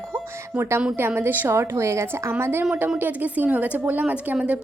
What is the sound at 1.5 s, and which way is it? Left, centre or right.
Speech, right.